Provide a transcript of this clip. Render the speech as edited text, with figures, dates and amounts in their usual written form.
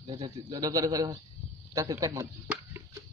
Được, được, được, được, được, được. Ta thử quẹt một.